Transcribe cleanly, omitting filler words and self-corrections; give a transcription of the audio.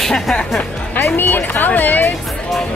I mean, Alex.